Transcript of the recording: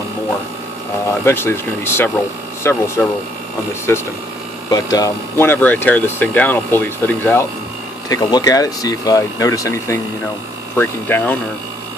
More. Eventually there's going to be several, several, several on this system. But whenever I tear this thing down, I'll pull these fittings out and take a look at it, see if I notice anything, you know, breaking down or